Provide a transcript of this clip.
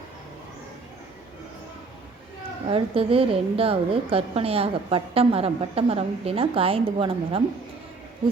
அடுத்தது ரெண்டாவது கற்பனையாக பட்ட மரம். பட்ட மரம் அப்படின்னா காய்ந்து போன மரம்.